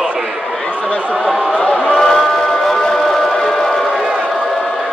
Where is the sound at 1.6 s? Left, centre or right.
Left.